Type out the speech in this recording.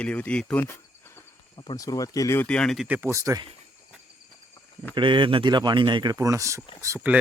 केली होती. इथून आपण सुरुवात केली होती आणि तिथे पोचतोय. इकडे नदीला पाणी नाही, इकडे पूर्ण सुकले.